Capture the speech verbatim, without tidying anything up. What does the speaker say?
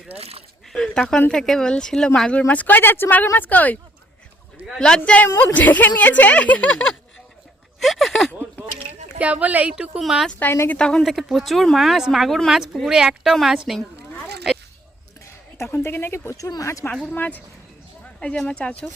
তখন থেকে বলছিল মাগুর মাছ কই যাচ্ছে, মাগুর মাছ কই, লজ্জায় মুখ ঢেকে নিয়েছে। কেবল এইটুকু মাছ, তাই নাকি তখন থেকে প্রচুর মাছ, মাগুর মাছ, পুকুরে একটাও মাছ নেই। তখন থেকে নাকি প্রচুর মাছ, মাগুর মাছ। এই যে আমার চাচু।